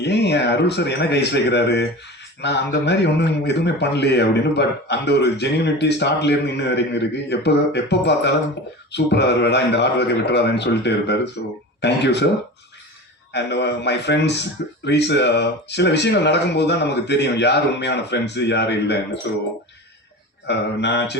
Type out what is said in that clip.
ஏன் அருள் சார் எனக்கு ஐஸ் வைக்கிறாரு, நான் அந்த மாதிரி ஒன்றும் எதுவுமே பண்ணலையே அப்படின்னு. பட் அந்த ஒரு ஜென்யூனிட்டி ஸ்டார்ட்ல இருந்து இன்னும் வரைக்கும் இருக்கு. எப்போ எப்போ பார்த்தாலும் சூப்பராக வருவேடா, இந்த ஹார்ட் ஒர்க்கை விட்டுறாதேன்னு சொல்லிட்டே இருப்பாரு. So thank you sir. And my friends, சில விஷயங்கள் நடக்கும்போது தான் நமக்கு தெரியும் யார் உண்மையான ஃப்ரெண்ட்ஸு, யார் இல்லைன்னு. ஸோ நான்.